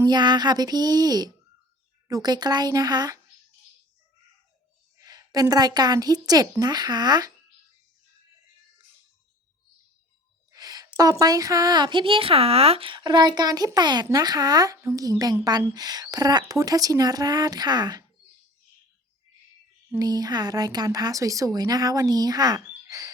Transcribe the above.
ยาค่ะพี่ๆ ดูใกล้ๆนะคะ เป็นรายการที่ 7 นะคะ ต่อไปค่ะ พี่ๆค่ะ รายการที่ 8 นะคะ น้องหญิงแบ่งปันพระพุทธชินราชค่ะ นี่ค่ะ รายการพระสวยๆนะคะ วันนี้ค่ะ